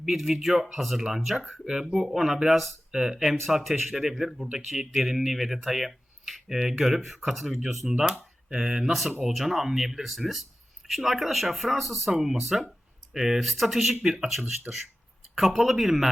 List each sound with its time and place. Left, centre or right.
0.0 s speech: centre
14.7 s speech: right
15.4 s speech: centre